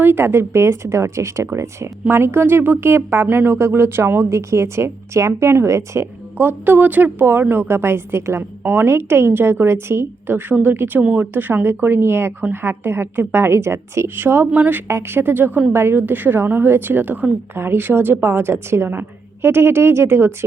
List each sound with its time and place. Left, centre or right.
0.0 s speech: right
6.3 s a woman's voice: right